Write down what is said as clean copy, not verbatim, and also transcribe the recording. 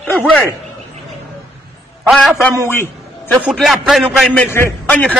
Se vre. Pa afè mouri. Se fout lapè nou pral mete. Ann.